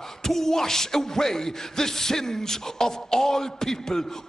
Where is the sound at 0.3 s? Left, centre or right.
Centre.